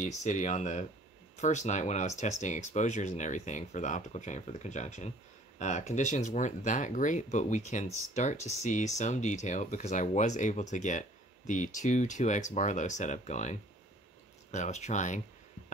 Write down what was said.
City on the first night when I was testing exposures and everything for the optical train for the conjunction. Conditions weren't that great, but we can start to see some detail because I was able to get the 2 2x Barlow setup going that I was trying.